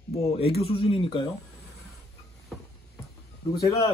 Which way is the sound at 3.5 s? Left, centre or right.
Centre.